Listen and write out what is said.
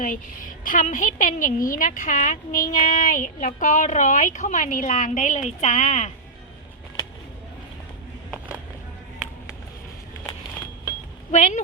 ยทำให้เป็นอย่างนี้นะคะ ง่ายๆ แล้วก็ร้อยเข้ามาในรางได้เลยจ้า เว้น